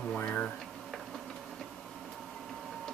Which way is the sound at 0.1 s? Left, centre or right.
Left.